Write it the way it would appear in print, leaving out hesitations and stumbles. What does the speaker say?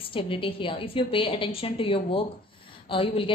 Stability here. If you pay attention to your work, you will get.